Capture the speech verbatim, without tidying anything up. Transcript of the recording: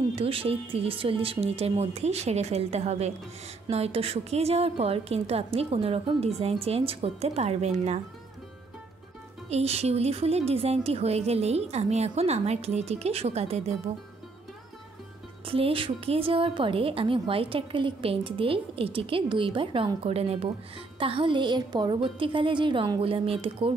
কিন্তু সেই তিরিশ চল্লিশ মিনিটের মধ্যেই সেরে ফেলতে হবে, নয়তো শুকিয়ে যাওয়ার পর কিন্তু আপনি কোনো রকম ডিজাইন চেঞ্জ করতে পারবেন না। এই শিউলি ফুলের ডিজাইনটি হয়ে গেলেই আমি এখন আমার ক্লেটিকে শুকাতে দেব। ক্লে শুকিয়ে যাওয়ার পরে আমি white acrylic paint দিয়েই এটিকে দুইবার রং করে নেব। তাহলে এর পরবর্তীকালে যে রঙগুলো আমি এতে করব।